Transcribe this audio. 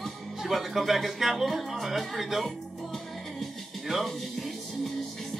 She about to come back as Catwoman? Oh, that's pretty dope. You know?